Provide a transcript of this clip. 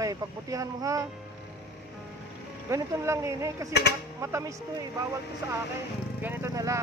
Okay, pagbutihan mo ha. Ganito na lang, Nene, kasi matamis to eh. Bawal to sa akin. Ganito na lang.